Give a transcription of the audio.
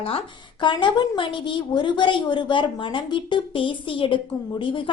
கணவன் மனைவி ஒருவரை ஒருவர் மனம் விட்டு பேசி எடுக்கும் முடிவுகள்.